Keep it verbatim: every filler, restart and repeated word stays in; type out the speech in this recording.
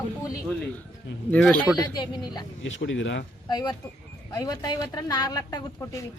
ಕೂಲಿ. ನೀವು ಎಷ್ಟು ಕೊಟ್ಟಿ? ಜಮೀನಿಲ್ಲ. ಎಷ್ಟು ಕೊಟ್ಟಿದ್ದೀರಾ? ಐವತ್ತು ಐವತ್ತು ಐವತ್ತರಲ್ಲಿ ನಾಲ್ಕು ಲಕ್ಷ ತೆಗೆದು ಕೊಟ್ಟಿವಿ.